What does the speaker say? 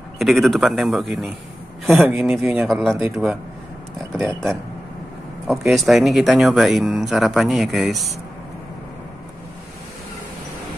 Jadi ketutupan tembok gini. Gini view-nya kalau lantai 2 nggak kelihatan. Oke, setelah ini kita nyobain sarapannya ya guys.